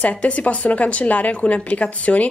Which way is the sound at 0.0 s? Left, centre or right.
Left.